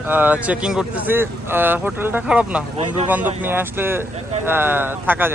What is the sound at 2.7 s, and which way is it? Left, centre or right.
Speech, centre.